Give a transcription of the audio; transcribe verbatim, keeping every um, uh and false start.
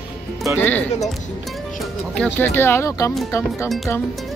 Okay. Okay okay okay आ जाओ, कम कम कम कम।